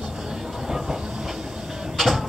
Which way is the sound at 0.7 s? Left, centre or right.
Centre.